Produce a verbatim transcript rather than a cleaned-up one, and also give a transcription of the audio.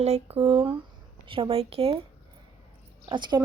আলাইকুম সবাইকে। আজকে আমি।